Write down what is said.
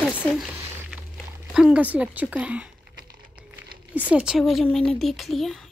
ऐसे फंगस लग चुका है। इससे अच्छा हुआ जो मैंने देख लिया।